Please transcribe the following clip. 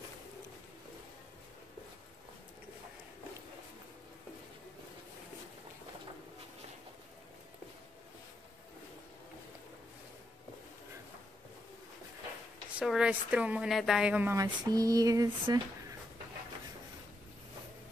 So, restroom muna tayo mga sis.